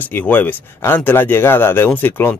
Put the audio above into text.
Y jueves, ante la llegada de un ciclón.